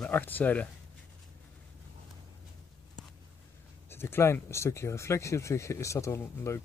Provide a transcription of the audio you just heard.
De achterzijde zit een klein stukje reflectie op zich, is dat wel een leuk.